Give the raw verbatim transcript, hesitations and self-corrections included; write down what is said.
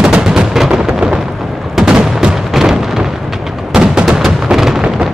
(no speech)